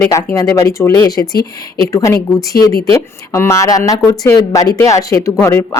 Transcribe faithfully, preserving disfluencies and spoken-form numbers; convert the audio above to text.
কাকিমাদের বাড়ি চলে এসেছি একটুখানি গুছিয়ে দিতে। মা রান্না করছে বাড়িতে, আর সেতু ঘরের।